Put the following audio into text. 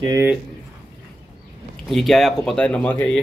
कि ये क्या है, आपको पता है, नमक है ये।